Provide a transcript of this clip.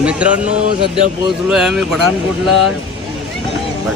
मित्रांनो, सध्या पोहोचलोय आम्ही पठाणकोटला.